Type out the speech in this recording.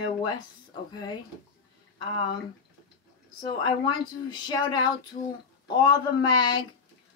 West, okay? So I want to shout out to all the MAG.